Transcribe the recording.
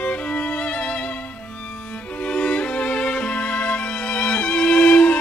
(no speech)